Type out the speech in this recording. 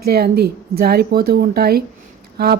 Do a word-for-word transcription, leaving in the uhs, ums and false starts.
అంది జారిపోతూ ఉంటాయి. ఆ.